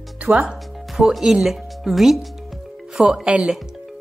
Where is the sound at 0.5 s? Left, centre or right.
Centre.